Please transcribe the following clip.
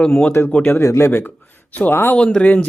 35 ಕೋಟಿ ಆದ್ರೆ ಇರಲೇಬೇಕು. ಸೊ ಆ ಒಂದು ರೇಂಜ್.